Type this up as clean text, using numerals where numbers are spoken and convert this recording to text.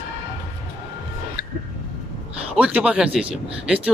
Último ejercicio. Este